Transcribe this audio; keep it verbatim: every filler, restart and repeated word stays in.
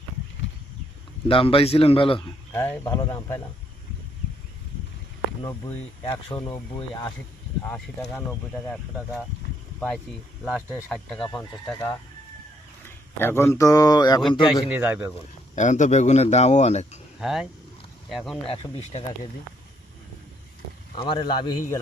দাম পাইছিলেন ভালো? হ্যাঁ, ভালো দাম পাইলাম। নব্বই, একশো নব্বই, আশি, আশি টাকা, নব্বই টাকা, একশো টাকা পাইছি। লাস্টে ষাট টাকা, পঞ্চাশ টাকা। এখন তো এখন তো ঘুরতে আসি নিয়ে যায় বেগুন। এখন তো বেগুনের দামও অনেক। হ্যাঁ, এখন একশো বিশ টাকা কেজি। আমার লাভই হয়ে গেল।